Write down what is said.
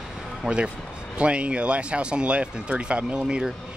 Where they're playing Last House on the Left in 35 millimeter.